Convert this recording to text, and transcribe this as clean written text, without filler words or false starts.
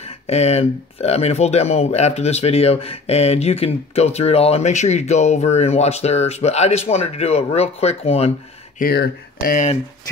And I mean a full demo after this video, and you can go through it all and make sure you go over and watch theirs. But I just wanted to do a real quick one here and